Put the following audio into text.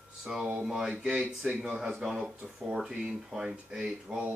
So my gate signal has gone up to 14.8 volts.